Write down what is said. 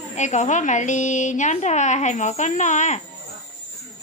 Es kom Huab Maiv Lis nyob nrog hais mov koj noj.